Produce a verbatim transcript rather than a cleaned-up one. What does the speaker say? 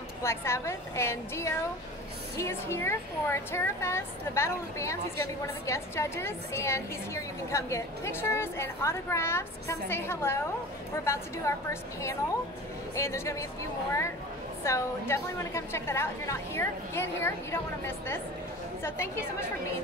Black Sabbath and Dio. He is here for Terrorfest, the Battle of the Bands. He's gonna be one of the guest judges, and he's here. You can come get pictures and autographs. Come say hello. We're about to do our first panel, and there's gonna be a few more. So definitely wanna come check that out. If you're not here, get here. You don't wanna miss this. So thank you so much for being